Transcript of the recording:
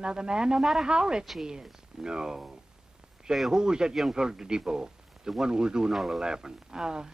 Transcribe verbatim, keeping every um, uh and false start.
Another man, no matter how rich he is. No. Say, who was that young fellow at the depot? The one who was doing all the laughing? Oh,